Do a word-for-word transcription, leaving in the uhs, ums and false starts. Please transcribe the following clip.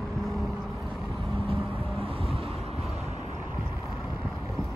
(no speech)